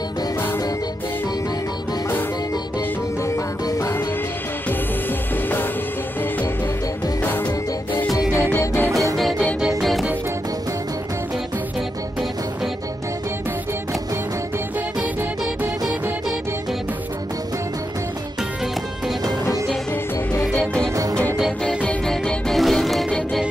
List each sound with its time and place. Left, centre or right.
3.3 s music: left
8.5 s music: left
9.1 s music: centre
20.5 s music: centre
20.9 s music: right
21.6 s music: centre